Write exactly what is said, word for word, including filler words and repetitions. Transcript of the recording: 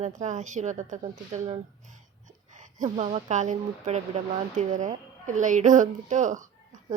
ಹತ್ರ ಆಶೀರ್ವಾದ ತಗೊತಿದ್ದಾರೆ ನೋಡಿ. ಮಾವ ಕಾಲೇನು ಮುಟ್ಬೇಡ ಬಿಡಮ್ಮ ಅಂತಿದ್ದಾರೆ, ಇಲ್ಲ ಇಡು ಅಂದ್ಬಿಟ್ಟು.